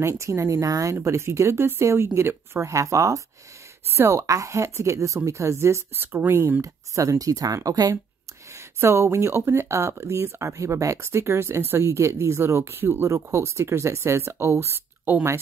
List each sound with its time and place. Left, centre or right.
0.0 s a woman's voice: right
1.0 s speech: right
2.7 s a woman's voice: right
6.6 s speech: right
8.5 s speech: right